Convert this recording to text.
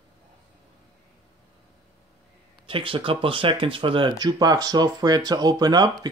Takes a couple seconds for the jukebox software to open up.